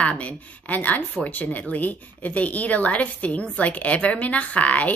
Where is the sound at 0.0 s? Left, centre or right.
Left.